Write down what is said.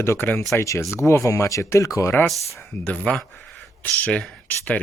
Dokręcajcie z głową, macie tylko raz, dwa, trzy, cztery.